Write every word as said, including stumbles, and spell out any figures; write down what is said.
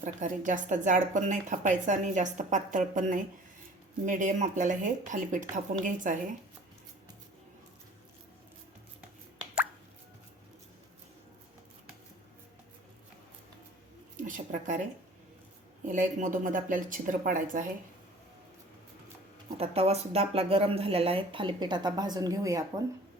प्रकारे जास्त जाड पण नाही थापायचं आणि जास्त पातळ पण नाही, मीडियम आपल्याला हे थालीपीठ थापून घ्यायचं आहे. अशा प्रकारे याला एक मधोमध आपल्याला छिद्र पाडायचं आहे. आता तवासुद्धा आपला गरम झालेला आहे. थालीपीठ आता भाजून घेऊया आपण.